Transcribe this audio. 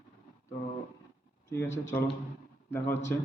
তো ঠিক আছে, চলো দেখা হচ্ছে।